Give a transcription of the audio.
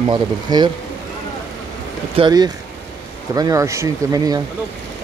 بالخير. التاريخ 28/8.